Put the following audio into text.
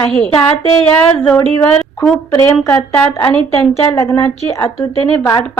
आहे. चाहते या जोडीवर खूप प्रेम करतात आणि त्यांच्या लग्नाची आतुरतेने वाट.